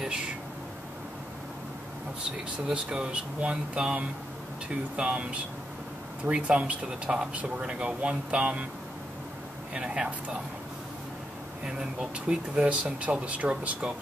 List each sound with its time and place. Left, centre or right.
2.7 s speech: centre
9.8 s speech: centre
11.6 s speech: centre